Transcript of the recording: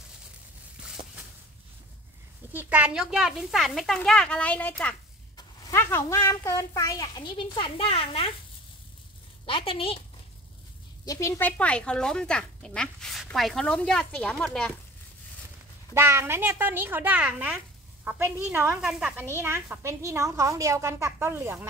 วิธีการยกยอดวินสันไม่ต้องยากอะไรเลยจ้ะ ถ้าเขางามเกินไปอ่ะ อันนี้วินสันด่างนะ และตอนนี้ ยายพินไปปล่อยเขาล้มจ้ะ เห็นไหมปล่อยเขาล้มยอดเสียหมดเลย ด่างนะเนี่ยต้นนี้เขาด่างนะ เขาเป็นพี่น้องกันกับอันนี้นะ เขาเป็นพี่น้องท้องเดียวกันกับต้นเหลืองนะ